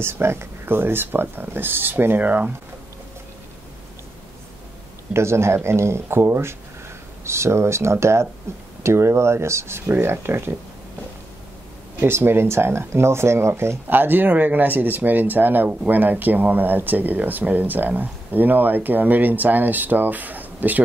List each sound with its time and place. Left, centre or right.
0.0 s speech: right
5.1 s speech: right
12.0 s speech: right